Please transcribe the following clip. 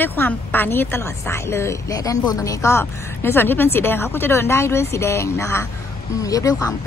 ด้วยความปานีตลอดสายเลย และด้านบนตรงนี้ก็ในส่วนที่เป็นสีแดงเขาก็จะเดินได้ด้วยสีแดงนะคะเย็บด้วยความ